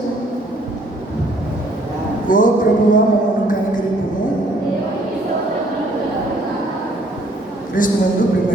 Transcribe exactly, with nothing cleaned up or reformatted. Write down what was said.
ఓ ప్రభువా, మమ్మను కనికరింపుము. క్రీస్తునందు ప్రియమైన.